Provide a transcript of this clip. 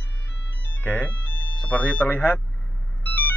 Oke, seperti terlihat.